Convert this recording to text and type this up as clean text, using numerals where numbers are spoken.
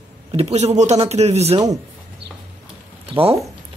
Depois eu vou botar na televisão. Tá bom?